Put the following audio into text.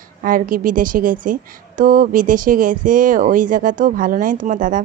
আর কি বিদেশে গেছে। তো বিদেশে গেছে, ওই জায়গা তো ভালো নাই তোমার দাদা।